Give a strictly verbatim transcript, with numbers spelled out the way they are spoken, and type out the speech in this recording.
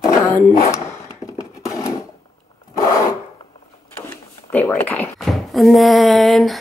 And they were okay. And then